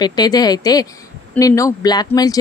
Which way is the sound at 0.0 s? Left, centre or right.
Centre.